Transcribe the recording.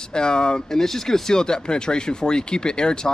And it's just gonna seal up that penetration for you, keep it airtight.